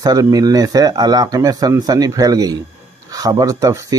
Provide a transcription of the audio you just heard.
Sir मिलने से इलाके में सनसनी फैल गई। खबर तफसील।